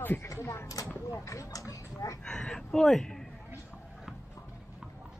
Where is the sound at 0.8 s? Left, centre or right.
Left.